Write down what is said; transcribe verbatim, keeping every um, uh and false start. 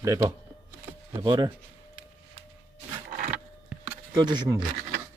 레버, 레버를 껴주시면 돼요.